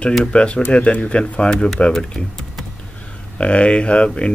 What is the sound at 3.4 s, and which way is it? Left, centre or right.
Speech, left.